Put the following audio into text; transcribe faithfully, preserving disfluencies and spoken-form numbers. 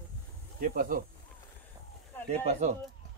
¿Qué pasó? ¿Qué pasó?